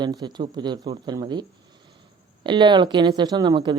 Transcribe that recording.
അനുസരിച്ച് ഉപ്പ് ചേർത്ത് കൊടുത്താൽ മതി. എല്ലാം ഇളക്കിയതിന് ശേഷം നമുക്കിത്.